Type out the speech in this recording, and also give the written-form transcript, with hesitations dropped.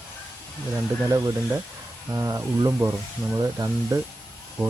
രണ്ട് നില വീടിന്റെ ഉള്ളും പുറവും നമ്മൾ രണ്ട്.